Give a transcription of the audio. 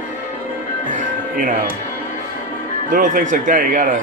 You know, little things like that you gotta